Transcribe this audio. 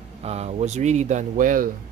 Was really done well.